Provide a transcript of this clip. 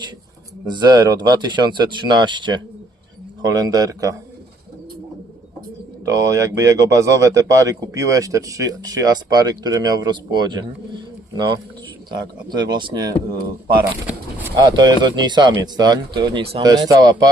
0 2013 Holenderka. To jakby jego bazowe te pary kupiłeś, te trzy aspary, które miał w rozpłodzie. No. Tak, a to je vlastně para. A, to jest od niej samiec, tak? To je od něj samec. To jest cała para.